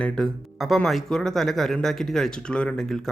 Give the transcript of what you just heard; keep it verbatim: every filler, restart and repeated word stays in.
ആയിട്ട്. അപ്പോൾ മൈക്കൂറുടെ തല കറി ഉണ്ടാക്കിയിട്ട് കഴിച്ചിട്ടുള്ളവരുണ്ടെങ്കിൽ.